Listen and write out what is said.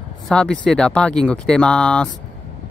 サービスエリアパーキング来てます。